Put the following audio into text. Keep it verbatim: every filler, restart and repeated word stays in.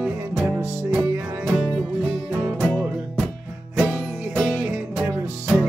and never say I am the wind and water. Hey, hey, and never say.